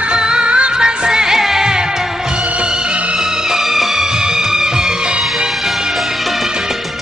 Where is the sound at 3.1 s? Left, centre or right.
Centre.